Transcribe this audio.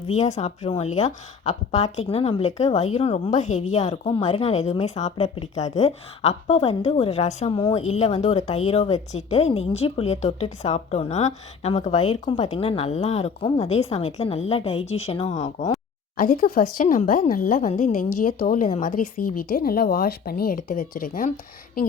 ஹெவியாக சாப்பிட்ருவோம் இல்லையா? அப்போ பார்த்திங்கன்னா நம்மளுக்கு வயிறும் ரொம்ப ஹெவியாக இருக்கும். மறுநாள் எதுவுமே சாப்பிட பிடிக்காது. அப்போ வந்து ஒரு ரசமோ இல்லை வந்து ஒரு தயிரோ வச்சுட்டு இந்த இஞ்சி புளியை தொட்டுட்டு சாப்பிட்டோன்னா நமக்கு வயிறுக்கும் பார்த்திங்கன்னா நல்லாயிருக்கும். அதே சமயத்தில் நல்லா டைஜஷனும் ஆகும். அதுக்கு ஃபஸ்ட்டு நம்ம நல்லா வந்து இந்த இஞ்சியை தோல் இந்த மாதிரி சீவிட்டு நல்லா வாஷ் பண்ணி எடுத்து வச்சுடுங்க. நீங்கள்.